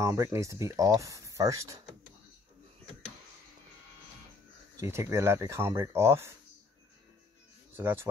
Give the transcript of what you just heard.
Handbrake needs to be off first. So you take the electric handbrake off. So that's